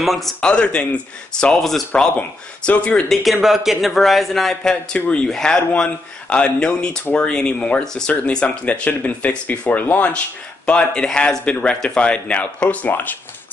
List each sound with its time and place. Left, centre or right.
0.0 s a man's voice: centre
0.4 s speech: centre
1.9 s speech: centre
3.1 s a man's voice: centre
4.9 s speech: left
5.2 s speech: centre
12.6 s speech: left